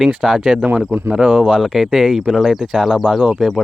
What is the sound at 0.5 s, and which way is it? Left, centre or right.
Speech, right.